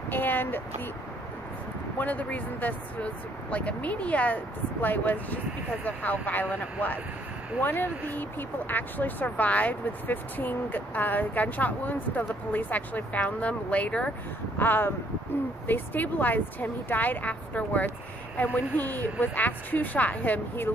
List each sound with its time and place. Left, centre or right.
0.1 s a sound: left
2.0 s speech: centre
7.6 s speech: left